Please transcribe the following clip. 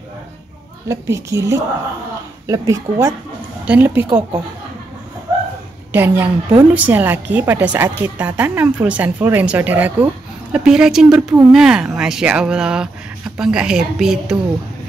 Lebih gilik, lebih kuat, dan lebih kokoh. Dan yang bonusnya lagi, pada saat kita tanam Full Sun Full Rain saudaraku, lebih rajin berbunga. Masya Allah, apa nggak happy itu?